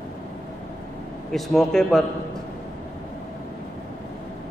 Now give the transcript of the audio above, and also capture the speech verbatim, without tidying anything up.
इस मौके पर।